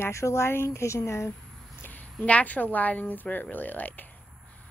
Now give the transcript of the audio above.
Natural lighting, because you know, natural lighting is where it really like